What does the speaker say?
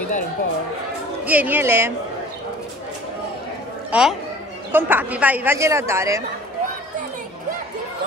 Dare un po'? Vieni, Ele. Eh? Con papi, vai, vagliela a dare.